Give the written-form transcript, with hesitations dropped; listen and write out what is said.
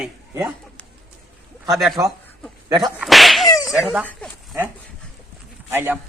હે? હા, બેઠો બેઠો બેઠો તા. હે, આઈ લે આમ.